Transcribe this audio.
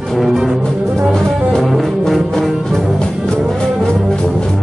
(no speech)